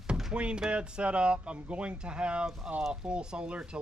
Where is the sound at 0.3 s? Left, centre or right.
Right.